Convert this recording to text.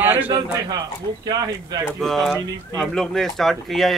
हाँ, वो क्या है एग्जैक्टली उसका मीनिंग? हम लोग ने स्टार्ट किया।